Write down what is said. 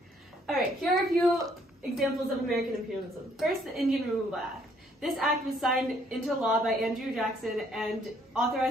All right, here are a few examples of American imperialism. First, the Indian Removal Act. This act was signed into law by Andrew Jackson and authorized